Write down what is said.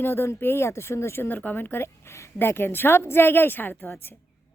বিনোদন পেয়েই এত সুন্দর সুন্দর কমেন্ট করে। দেখেন সব জায়গায় স্বার্থ আছে।